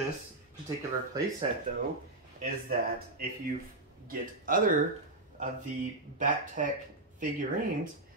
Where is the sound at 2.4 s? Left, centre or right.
Right.